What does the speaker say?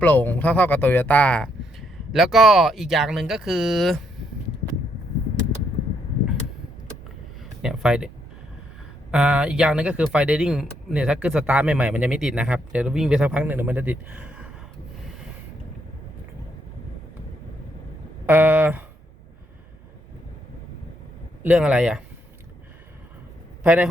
ปร่งเท่าๆกับโตโยต้า แล้วก็อีกอย่างหนึ่งก็คือ เนี่ยไฟ อีกอย่างหนึ่งก็คือไฟ daylight เนี่ยถ้าขึ้นสตาร์ทใหม่ๆมันจะไม่ติดนะครับ เดี๋ยววิ่งไปสักพักหนึ่งเดี๋ยวมันจะติด เรื่องอะไรอ่ะ ภายใน